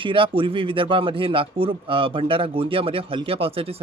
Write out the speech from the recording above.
उशिरा पूर्वी विदर्भामध्ये नागपूर, भंडारा, गोंदियामध्ये हलक्या पावसाचे.